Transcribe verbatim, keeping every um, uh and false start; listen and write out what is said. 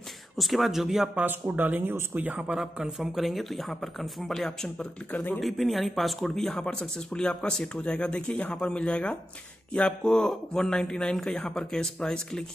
उसके बाद जो भी आप पासकोड डालेंगे उसको यहाँ पर आप कंफर्म करेंगे, तो यहाँ पर कंफर्म वाले ऑप्शन पर क्लिक कर देंगे। पिन यानी पासकोड भी यहाँ पर सक्सेसफुली आपका सेट हो जाएगा। देखिए यहाँ पर मिल जाएगा कि आपको एक सौ निन्यानवे का यहाँ पर cash prize click.